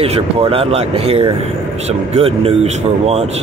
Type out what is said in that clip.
Report, I'd like to hear some good news for once.